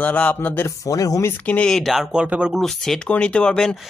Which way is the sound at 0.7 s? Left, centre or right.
Left.